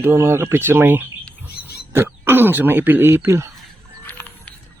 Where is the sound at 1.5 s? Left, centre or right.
Left.